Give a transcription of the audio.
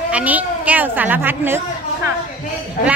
อันนี้แก้วสารพัดนึก ค่ะ